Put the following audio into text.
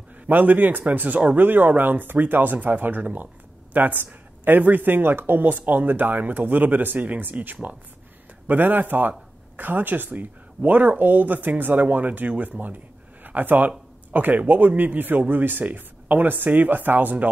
My living expenses are really around $3,500 a month. That's everything like almost on the dime with a little bit of savings each month. But then I thought, consciously, what are all the things that I want to do with money? I thought, okay, what would make me feel really safe? I want to save $1,000.